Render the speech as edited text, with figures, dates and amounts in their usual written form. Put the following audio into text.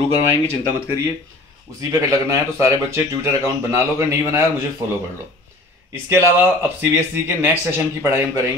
करवाएंगे, चिंता मत करिए, उसी पे लगना है। तो सारे बच्चे ट्विटर अकाउंट बना लो, अगर नहीं बनाया और मुझे फॉलो कर लो। इसके अलावा अब सीबीएसई के नेक्स्ट सेशन की पढ़ाई हम करेंगे।